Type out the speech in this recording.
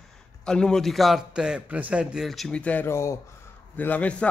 Al numero di carte presenti nel cimitero dell'avversario.